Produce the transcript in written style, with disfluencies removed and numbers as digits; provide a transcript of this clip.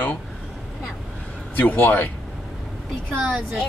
No. No. Why? Because